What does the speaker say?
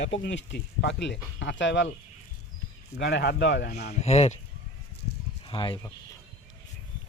ব্যাপক মিষ্টি পাকলে কাঁচা এবার গাঁড়ে হাত দেওয়া যায় না আমের। হ্যাঁ, হাই বাপ।